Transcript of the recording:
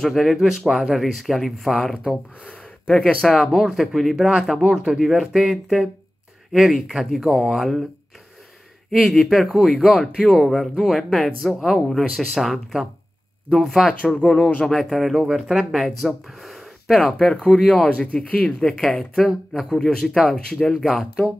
Delle due squadre rischia l'infarto, perché sarà molto equilibrata, molto divertente e ricca di goal. Quindi per cui gol più over 2,5 a 1,60. Non faccio il goloso mettere l'over 3,5, però per curiosity kill the cat, la curiosità uccide il gatto.